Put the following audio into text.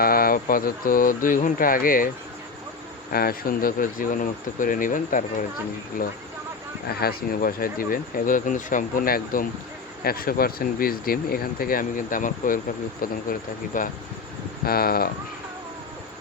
আপাতত 2 ঘন্টা আগে সুন্দর করে জীবাণুমুক্ত করে নেবেন, তারপরে জিনিসগুলো হ্যাচিংয়ে বসায় দিবেন। এগুলো কিন্তু সম্পূর্ণ একদম 100% বীজ ডিম। এখান থেকে আমি কিন্তু আমার কোয়েল পাখি উৎপাদন করে থাকি বা।